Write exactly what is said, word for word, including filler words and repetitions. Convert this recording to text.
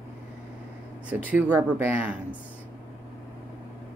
So two rubber bands.